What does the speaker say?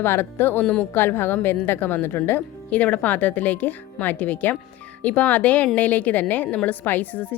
വറുത്ത് ഒന്ന് മുക്കാൽ ഭാഗം വെന്തൊക്കെ വന്നിട്ടുണ്ട്. ഇതിവിടെ പാത്രത്തിലേക്ക് മാറ്റി വയ്ക്കാം. ഇപ്പോൾ അതേ എണ്ണയിലേക്ക് തന്നെ നമ്മൾ സ്പൈസസ്